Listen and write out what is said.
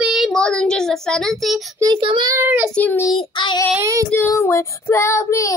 Be more than just a fantasy. Please come and rescue me. I ain't doing well, please.